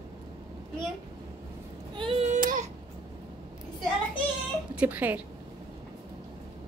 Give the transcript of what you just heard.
مين؟ السؤال الأخير. انت بخير.